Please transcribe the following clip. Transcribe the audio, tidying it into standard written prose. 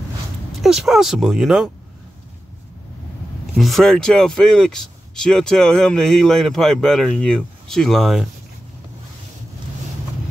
It's possible, you know. Fairy Tale Felix, she'll tell him that he laid the pipe better than you. She's lying.